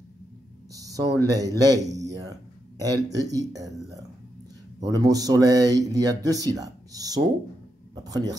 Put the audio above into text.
Soleil, lei, L-E-I-L. Dans le mot soleil, il y a deux syllabes. So, la première.